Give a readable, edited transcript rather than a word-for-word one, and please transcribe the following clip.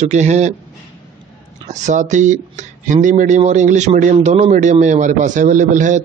चुके हैं। साथ ही हिंदी मीडियम और इंग्लिश मीडियम दोनों मीडियम में हमारे पास अवेलेबल है।